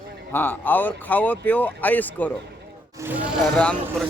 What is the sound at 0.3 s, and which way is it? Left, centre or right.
Speech, centre.